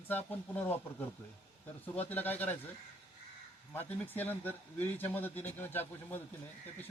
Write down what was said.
आपण पुनर्वापर करतोय. तर सुरुवातीला काय करायचं, माती मिक्स केल्यानंतर विळीच्या मदतीने किंवा चाकूच्या मदतीने त्या पिशवी.